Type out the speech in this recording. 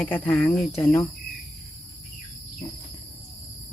กระถางอยู่จ้ะเนาะ